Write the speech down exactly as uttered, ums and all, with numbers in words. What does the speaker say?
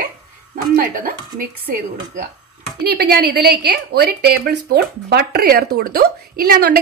നന്നായിട്ടൊന്ന് മിക്സ് ചെയ്ത് കൊടുക്കുക. ഇനിയിപ്പം ഞാൻ ഇതിലേക്ക് ഒരു table spoon butter ചേർത്ത് കൊടുത്തു. ഇല്ലാന്നുണ്ടെങ്കിൽ